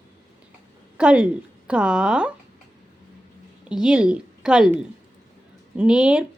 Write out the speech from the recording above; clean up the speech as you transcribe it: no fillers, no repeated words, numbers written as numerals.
கல், கா இல் கல். நேர்.